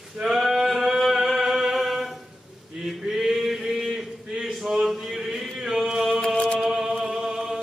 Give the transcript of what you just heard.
Χαίρε, η πύλη της σωτηρίας.